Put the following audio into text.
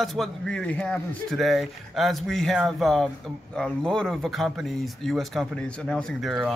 That's what really happens today, as we have a load of companies, U.S. companies, announcing their